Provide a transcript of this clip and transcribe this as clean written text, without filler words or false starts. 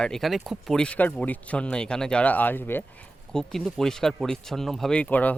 আর এখানে খুব পরিষ্কার পরিচ্ছন্ন, এখানে যারা আসবে খুব কিন্তু পরিষ্কার পরিচ্ছন্নভাবেই করা।